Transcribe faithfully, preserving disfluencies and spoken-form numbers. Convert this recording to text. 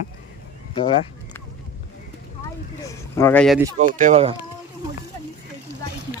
बघा बघा, या दिवशी पोहतोय बघा.